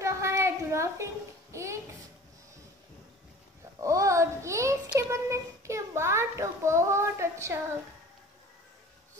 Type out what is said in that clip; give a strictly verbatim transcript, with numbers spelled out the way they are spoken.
रहा है Jurassic x और ये इसके बनने के बाद तो बहुत अच्छा।